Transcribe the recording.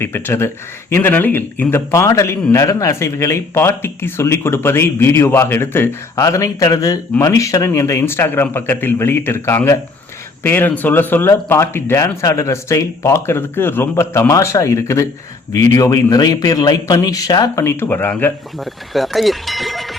பெற்றது. இந்த நிலையில் இந்த பாடலின் நடன அசைவுகளை பாட்டிக்கு சொல்லிக் கொடுப்பதை வீடியோவாக எடுத்து அதனை தனது மணிஷரன் என்ற இன்ஸ்டாகிராம் பக்கத்தில் வெளியிட்டிருக்காங்க. பேரன் சொல்ல சொல்ல பாட்டி டான்ஸ் ஆடுற ஸ்டைல் பார்க்கறதுக்கு ரொம்ப தமாஷா இருக்குது. வீடியோவை நிறைய பேர் லைக் பண்ணி ஷேர் பண்ணிட்டு வர்றாங்க. கை.